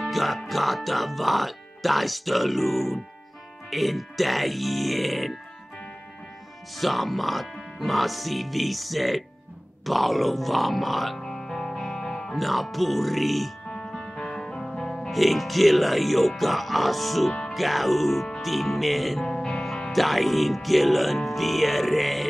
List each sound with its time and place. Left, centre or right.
0.1 s speech: centre
6.8 s speech: centre
11.2 s music: centre
12.4 s speech: centre
13.7 s music: centre
17.3 s music: centre
17.6 s speech: centre
19.2 s music: centre
19.9 s speech: centre